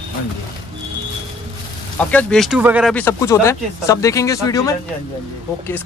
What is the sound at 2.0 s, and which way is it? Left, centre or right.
Speech, centre.